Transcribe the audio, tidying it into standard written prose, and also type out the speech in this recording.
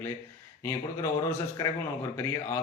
நீங்கள் கொடுக்குற ஒரு ஒரு சப்ஸ்கிரைபும் நமக்கு ஒரு பெரிய.